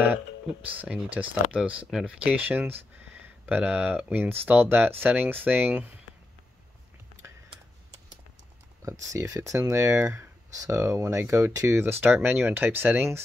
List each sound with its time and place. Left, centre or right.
0.7 s speech: right
1.1 s speech: centre
2.5 s speech: right
3.4 s speech: right
8.8 s speech: right
11.8 s speech: right